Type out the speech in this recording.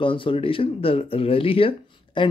consolidation, the rally here. And